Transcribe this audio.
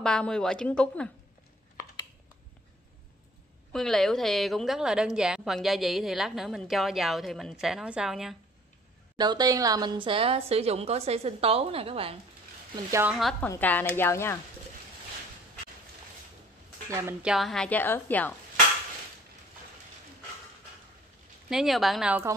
30 quả trứng cút nè. Nguyên liệu thì cũng rất là đơn giản, phần gia vị thì lát nữa mình cho vào thì mình sẽ nói sau nha. Đầu tiên là mình sẽ sử dụng cối xay sinh tố nè các bạn. Mình cho hết phần cà này vào nha. Và mình cho hai trái ớt vào. Nếu như bạn nào không